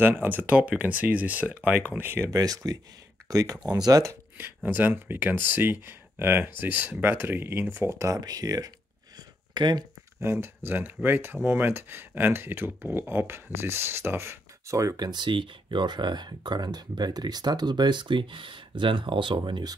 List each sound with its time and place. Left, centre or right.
0.0 s speech: right
2.2 s speech: right
4.1 s speech: right
8.2 s speech: right
9.5 s speech: right
10.2 s speech: right
15.0 s speech: right